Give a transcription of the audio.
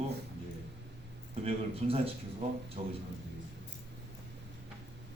이제 금액을 분산시켜서 적으시면 되겠습니다.